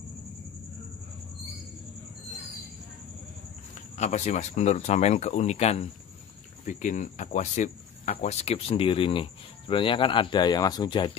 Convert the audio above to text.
Apa sih Mas menurut sampean keunikan bikin aquascape sendiri nih? Sebenarnya kan ada yang langsung jadi.